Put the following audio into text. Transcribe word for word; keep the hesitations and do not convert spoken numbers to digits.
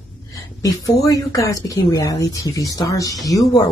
Before you guys became reality T V stars, you were